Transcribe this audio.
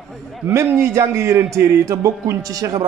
Même ñiy jàng yeneen téere yi te bokkuñ ci Cheikh.